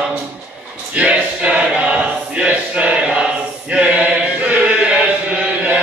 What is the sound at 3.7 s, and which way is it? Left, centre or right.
Chant, right.